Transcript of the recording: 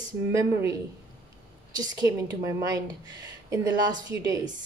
Memory just came into my mind in the last few days.